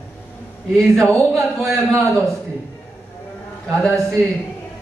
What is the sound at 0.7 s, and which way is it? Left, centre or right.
A man's voice, centre.